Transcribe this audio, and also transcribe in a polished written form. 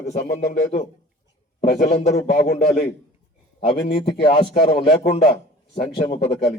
సంబంధం లేదు, ప్రజలందరూ బాగుండాలి, అవినీతికి ఆస్కారం లేకుండా సంక్షేమ పథకాలు.